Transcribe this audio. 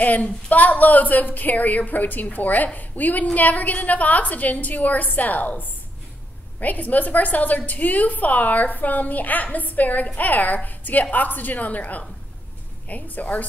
and buttloads of carrier protein for it, we would never get enough oxygen to our cells, right? Because most of our cells are too far from the atmospheric air to get oxygen on their own. Okay, so our